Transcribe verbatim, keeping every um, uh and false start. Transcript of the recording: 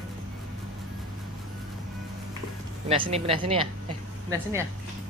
Pindah sini, pindah sini ya. Eh, pindah sini ya.